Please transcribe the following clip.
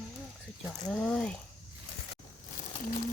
สุดยอดเลย